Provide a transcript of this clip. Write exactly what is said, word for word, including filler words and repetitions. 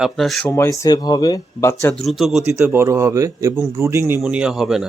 আপনার সময় সেভ হবে, বাচ্চা দ্রুত গতিতে বড় হবে এবং ব্রুডিং নিউমোনিয়া হবে না।